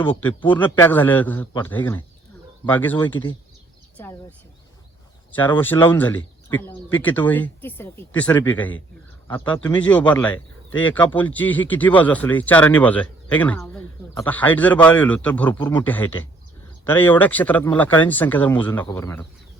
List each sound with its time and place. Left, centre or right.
0.0 s a man's voice: centre
5.3 s speech: centre